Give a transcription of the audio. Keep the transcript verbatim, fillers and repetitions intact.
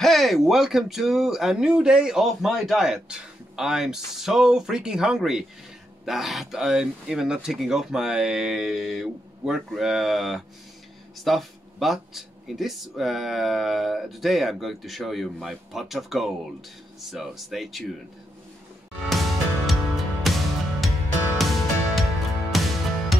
Hey, welcome to a new day of my diet. I'm so freaking hungry that I'm even not taking off my work uh, stuff. But in this uh, today I'm going to show you my pot of gold. So stay tuned.